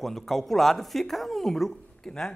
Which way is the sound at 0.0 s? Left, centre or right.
Centre.